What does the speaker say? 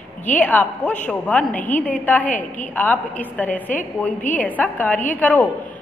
ये आपको शोभा नहीं देता है कि आप इस तरह से कोई भी ऐसा कार्य करो।